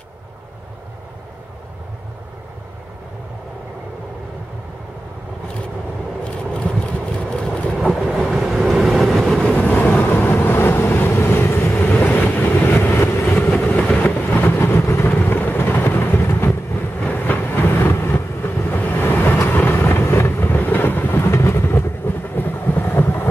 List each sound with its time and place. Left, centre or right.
6.2 s vehicle: left
7.9 s boat: centre
8.6 s vehicle: centre
9.2 s vehicle: centre
9.6 s vehicle: left
11.9 s train: left
12.9 s vehicle: left
13.8 s vehicle: left
14.2 s vehicle: left
15.0 s vehicle: left
17.0 s vehicle: left
20.3 s vehicle: left